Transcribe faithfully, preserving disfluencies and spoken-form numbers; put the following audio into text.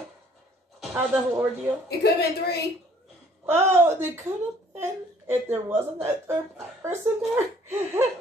Out of the whole ordeal. It could have been three. Well, there could have been if there wasn't that third black person there.